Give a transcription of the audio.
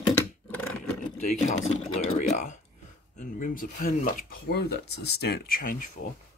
The decals are blurrier, and rims are painted much poorer. That's a standard change for.